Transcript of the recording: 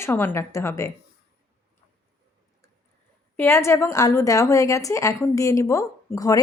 সমান রাখতে হবে। পেঁয়াজ এবং আলু দেওয়া হয়ে গেছে। এখন দিয়ে নিব ঘরে।